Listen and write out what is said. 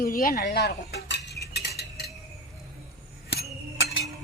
உதிரியாக நல்லாயிருக்கும்.